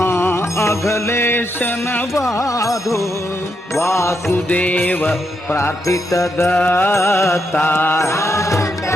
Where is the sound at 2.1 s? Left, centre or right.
Left.